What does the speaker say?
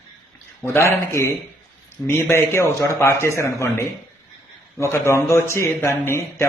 ఉదాహరణకి మీ బైకే ఒక చోట పార్క్ చేశారనుకోండి, ఒక దొంగ వచ్చి దాన్ని